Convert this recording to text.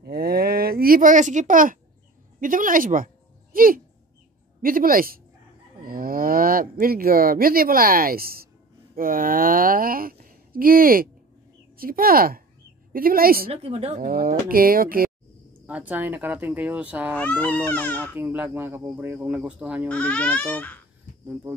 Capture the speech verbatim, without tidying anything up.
Eh, sige pa, sige pa. Beautiful eyes ba? Sige. Beautiful eyes. Ah, very good. Beautiful eyes. Ah, sige. Sige pa. Beautiful eyes. Okay, okay. At sana nakarating kayo sa dulo ng aking vlog, mga kapobre. Kung nagustuhan yung video na to, don't forget.